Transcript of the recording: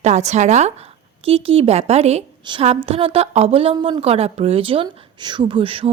তাছাড়া কি কি ব্যাপারে সাবধানতা অবলম্বন করা প্রয়োজন, শুভ।